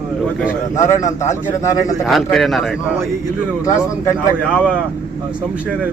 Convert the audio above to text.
ನಾರಾಯಣ ಅಂತ, ಹಾಲ್ಕೆರೆ ನಾರಾಯಣ ಅಂತ. Halkere Narayana. Class 1 contract. ಯಾವ ಸಂಶಯನೇ.